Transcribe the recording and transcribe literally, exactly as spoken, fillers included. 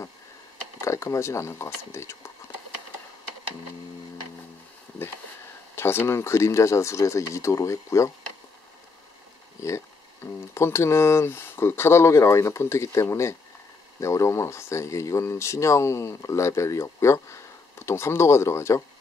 깔끔하진 않은 것 같습니다. 이쪽 부분은. 음, 네. 자수는 그림자 자수로 해서 이 도로 했고요. 예. 음, 폰트는 그 카탈로그에 나와 있는 폰트이기 때문에 네, 어려움은 없었어요. 이게 이거는 신형 라벨이었고요. 보통 삼 도가 들어가죠.